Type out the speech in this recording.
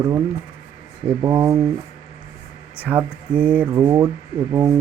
এবং ছাদকে রোদ এবং।